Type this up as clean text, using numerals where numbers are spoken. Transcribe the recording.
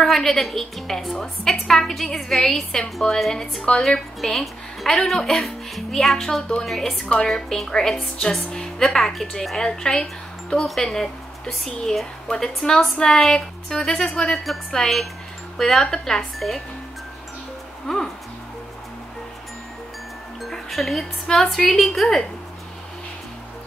480 pesos. Its packaging is very simple and it's color pink. I don't know if the actual toner is color pink or it's just the packaging. I'll try to open it to see what it smells like. So this is what it looks like without the plastic. Actually, it smells really good.